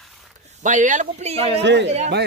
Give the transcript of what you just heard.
Vaya, yo ya lo cumplí. Ya, sí, vaya.